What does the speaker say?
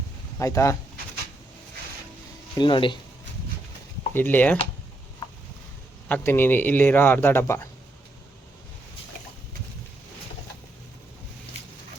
ಆಯಿತಾ? ಇಲ್ಲಿ ನೋಡಿ, ಇಡ್ಲಿ ಹಾಕ್ತೀನಿ. ಇಲ್ಲಿರೋ ಅರ್ಧ ಡಬ್ಬ.